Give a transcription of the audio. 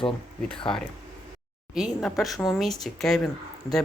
Від Харі. І на першому місці Кевін Де.